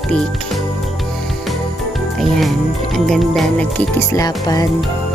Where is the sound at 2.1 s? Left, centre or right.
Centre.